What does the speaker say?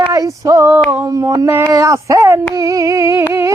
আইছো মনে আসেনি।